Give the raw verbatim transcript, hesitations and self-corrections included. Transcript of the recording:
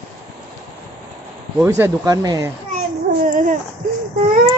वो भी शायद दुकान में है।